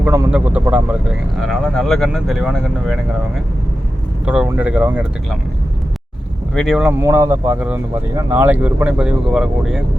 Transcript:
குணம் வந்து குத்தப்படாமல் இருக்குதுங்க. அதனால் நல்ல கன்று, தெளிவான கன்று வேணுங்கிறவங்க தொடர்பு கொண்டு எடுக்கிறவங்க எடுத்துக்கலாம். வீடியோலாம் மூணாவதாக பார்க்குறது வந்து பார்த்திங்கன்னா நாளைக்கு விற்பனை பதிவுக்கு வரக்கூடிய.